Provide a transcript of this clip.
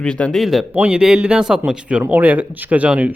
1'den değil de 17.50'den satmak istiyorum. Oraya çıkacağını.